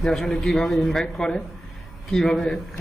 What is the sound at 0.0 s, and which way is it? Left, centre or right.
A man's voice, centre.